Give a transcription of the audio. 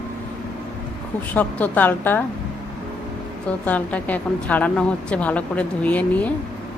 খুব শক্ত তালটা, তো তালটাকে এখন ছাড়ানো হচ্ছে ভালো করে ধুয়ে নিয়ে।